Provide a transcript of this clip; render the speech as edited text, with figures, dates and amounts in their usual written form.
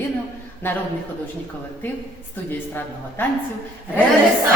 Народний художній колектив студії естрадного танцю «Ренесанс».